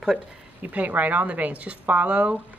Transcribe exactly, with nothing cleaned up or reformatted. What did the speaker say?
Put, you paint right on the veins. Just follow.